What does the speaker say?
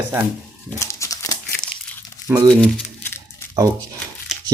สั้น มื้ออื่นเอา